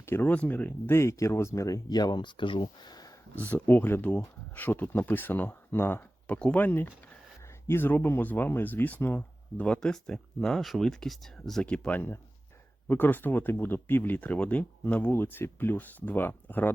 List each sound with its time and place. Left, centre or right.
0.0 s speech: left
0.3 s speech: left
0.9 s speech: left
1.9 s speech: left
3.3 s speech: left; by 11.6 s centre
11.6 s speech: centre